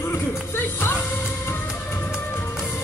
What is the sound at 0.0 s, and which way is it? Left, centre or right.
Music, left.